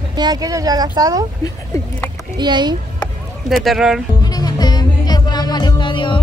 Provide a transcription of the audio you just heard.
Mira, aquello ya gastado. Y ahí, de terror. Miren, gente, ya entramos al estadio.